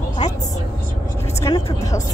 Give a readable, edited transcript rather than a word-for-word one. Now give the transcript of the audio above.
What? He was gonna propose.